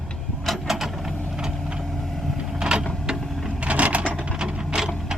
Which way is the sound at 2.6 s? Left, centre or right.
Centre.